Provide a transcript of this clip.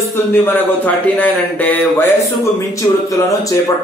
వస్తుంది మనకు 39 అంటే వయస్సుకు మించి వృత్తులను చేపట్ట.